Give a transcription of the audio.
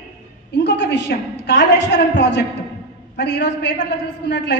ఇంకొక విషయం, కాళేశ్వరం ప్రాజెక్టు. మరి ఈరోజు పేపర్లో చూసుకున్నట్లయితే.